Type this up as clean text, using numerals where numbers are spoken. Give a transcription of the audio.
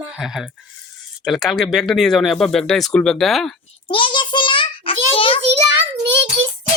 হ্যাঁ হ্যাঁ, তাহলে কালকে ব্যাগটা নিয়ে যাও না আব্বা, ব্যাগটা, স্কুল ব্যাগটা। নিয়ে গেছিলাম, নিয়ে গেছিলাম, নিয়ে গেছি।